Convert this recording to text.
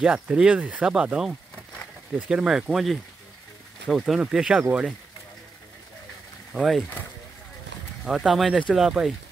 Dia 13, sabadão. Pesqueiro Marconde soltando peixe agora, hein? Olha aí. Olha o tamanho desse tilápia aí.